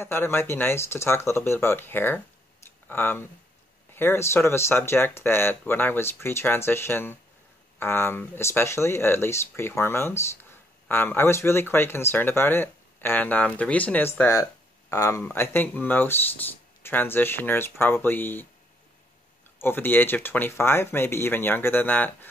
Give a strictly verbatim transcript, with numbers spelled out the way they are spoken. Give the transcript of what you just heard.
I thought it might be nice to talk a little bit about hair. Um, hair is sort of a subject that when I was pre-transition, um, especially, at least pre-hormones, um, I was really quite concerned about it. And um, the reason is that um, I think most transitioners probably over the age of twenty-five, maybe even younger than that,